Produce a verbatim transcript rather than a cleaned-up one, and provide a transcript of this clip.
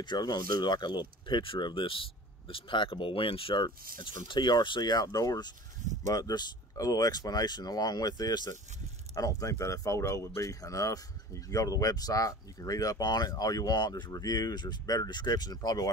I was gonna do like a little picture of this, this packable wind shirt. It's from T R C Outdoors, but there's a little explanation along with this that I don't think that a photo would be enough. You can go to the website, you can read up on it all you want. There's reviews, there's better description than probably what